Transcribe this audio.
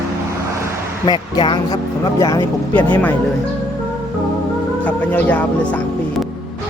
แม็กยางครับสำหรับยางนี่ผมเปลี่ยนให้ใหม่เลย ขับกันยาวๆไปเลย3 ปี